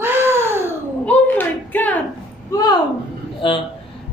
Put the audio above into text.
Oh my God! Wow!